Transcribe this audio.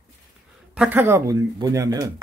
타카가 뭐냐면.